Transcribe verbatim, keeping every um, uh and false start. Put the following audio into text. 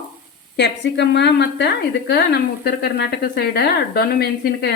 ಕ್ಯಾಪ್ಸಿಕಮ್ಮ ಮತ್ತು ಇದಕ್ಕೆ ನಮ್ಮ ಉತ್ತರ ಕರ್ನಾಟಕ ಸೈಡ ಡೊನು ಮೆಣಸಿನ್ಕಾಯಿ.